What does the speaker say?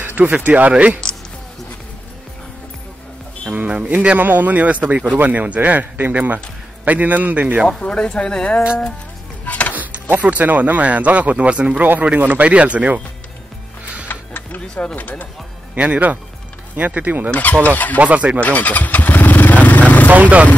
250R है। इन्डियामा पनि आउनु नि हो यस्तो बाइकहरू भन्ने हुन्छ क्या, टाइम टाइममा पाइँदैन नि त इन्डियामा। अफ रोडै छैन यहाँ। अफ रोड छैन भन्दा पनि जग्गा खोज्नुपर्छ नि bro, off roading गर्नु पाइदिइहाल्छ नि हौ। पुलिसहरू हुँदैन यहाँनिर, यहाँ त्यति हुँदैन, तल बजार साइडमा चाहिँ हुन्छ। साउन्ड त।